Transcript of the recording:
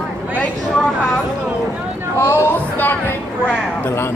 Lakeshore High School, old stomping ground.